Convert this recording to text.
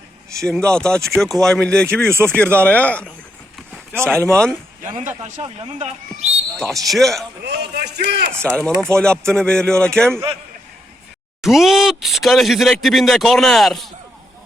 Şimdi hata çıkıyor Kuvayi Milli ekibi. Yusuf girdi araya. Selman. Yanında Taş abi, yanında. Taşçı. Selman'ın fol yaptığını belirliyor hakem. Şut! Kaleci direkt dibinde, korner.